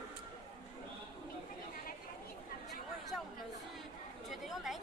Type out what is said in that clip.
请问一下，我们是觉得用哪一？